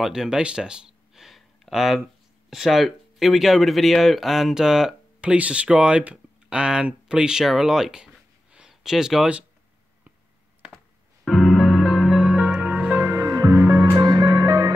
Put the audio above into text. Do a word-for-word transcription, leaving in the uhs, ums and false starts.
Like doing bass tests. Um, so here we go with the video, and uh, please subscribe and please share a like. Cheers, guys.